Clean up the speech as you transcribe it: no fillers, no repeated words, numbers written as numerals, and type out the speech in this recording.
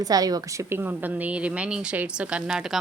శారీ ఒక షిప్పింగ్ ఉంటుంది. Remaining states Karnataka.